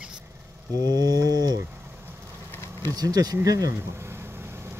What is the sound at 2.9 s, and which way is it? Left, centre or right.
Speech, right.